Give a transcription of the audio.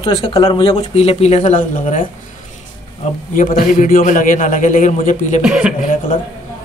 तो इसका कलर मुझे कुछ पीले पीले सा लग रहा है। अब ये पता नहीं वीडियो में लगे ना लगे, लेकिन मुझे पीले पीले से लग रहा है कलर।